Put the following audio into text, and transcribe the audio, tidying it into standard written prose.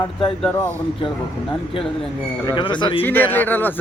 ಮಾಡ್ತಾ ಇದ್ದಾರೋ ಅವ್ರನ್ನ ಕೇಳಬೇಕು. ನಾನು ಕೇಳಿದ್ರೆ ಹೆಂಗೆ? ಯಾಕಂದ್ರೆ sir, senior leader ಅಲ್ವಾ?